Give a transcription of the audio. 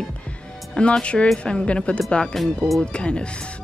I'm not sure if I'm gonna put the black and gold kind of